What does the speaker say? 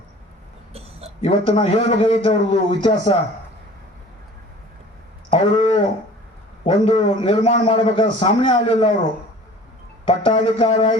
ಇವತ್ತು ನಾವು ಹೇಳ್ಬೇಕಾಗೈತೆ ಅವ್ರದ್ದು ಇತಿಹಾಸ. ಅವರು ಒಂದು ನಿರ್ಮಾಣ ಮಾಡಬೇಕಾದ್ರೆ ಸಾಮಾನ್ಯ ಆಗಲಿಲ್ಲ. ಅವರು ಪಟ್ಟಾಧಿಕಾರ.